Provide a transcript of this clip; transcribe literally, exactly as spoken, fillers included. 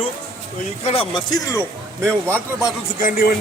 ఇక్కడ మసీదులో మేము వాటర్ బాటిల్స్ కానివ్వండి.